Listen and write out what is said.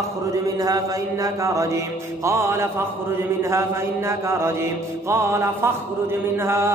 فاخرج منها فإنك رجيم. قال فاخرج منها فإنك رجيم. قال فاخرج منها۔